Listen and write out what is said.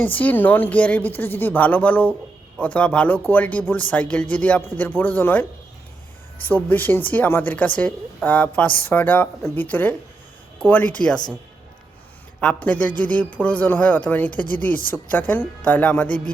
ইঞ্চি নন গিয়ারের ভিতরে যদি ভালো ভালো অথবা ভালো কোয়ালিটিফুল সাইকেল যদি আপনাদের প্রয়োজন হয়, 24 ইঞ্চি আমাদের কাছে 5-6টা ভিতরে কোয়ালিটি আছে। আপনাদের যদি প্রয়োজন হয় অথবা নিতে যদি ইচ্ছুক থাকেন, তাহলে আমাদের।